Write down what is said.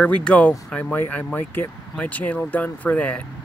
There we go. I might get my channel done for that.